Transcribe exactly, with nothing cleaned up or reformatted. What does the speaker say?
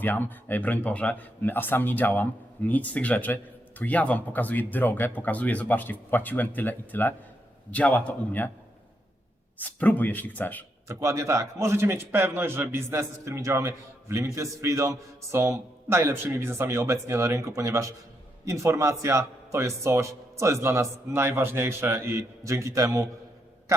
E, broń Boże, a sam nie działam, nic z tych rzeczy, to ja Wam pokazuję drogę, pokazuję, zobaczcie, wpłaciłem tyle i tyle, działa to u mnie. Spróbuj, jeśli chcesz. Dokładnie tak. Możecie mieć pewność, że biznesy, z którymi działamy w Limitless Freedom, są najlepszymi biznesami obecnie na rynku, ponieważ informacja to jest coś, co jest dla nas najważniejsze i dzięki temu.